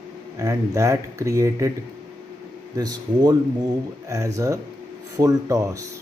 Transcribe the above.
And that created this whole move as a full toss.